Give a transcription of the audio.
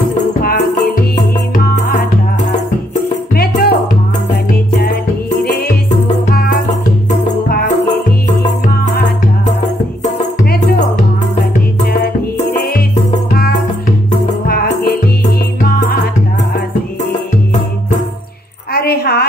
सुहागली माता से। मैं तो मांगन चली रे सुहाग सुहागली माता से। मैं तो मांगन चली रे सुहाग सुहागली माता से। अरे हाँ।